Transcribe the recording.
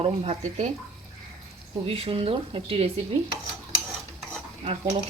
গরম ভাতেতে খুবই সুন্দর একটি রেসিপি। আর কোনো।